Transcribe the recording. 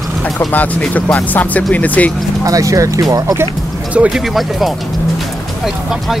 And คนมาที่นี่ทุกวัน30วินาที and I share QR. Okay? So I give you microphone. ไอ้ความให้.